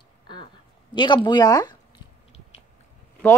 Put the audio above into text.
얘가 뭐야?